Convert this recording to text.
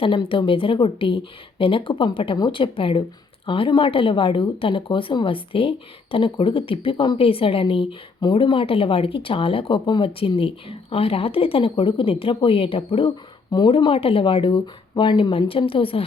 తనంతో బెదరగొట్టి వెనక్కు పంపటము చెప్పాడు. ఆరు మాటల వాడు తన కోసం వస్తే తన కొడుకు తిప్పి పంపేశాడని మూడు మాటల వాడికి చాలా కోపం వచ్చింది. ఆ రాత్రి తన కొడుకు నిద్రపోయేటప్పుడు మూడు మాటల వాడు వాణ్ణి మంచంతో సహా.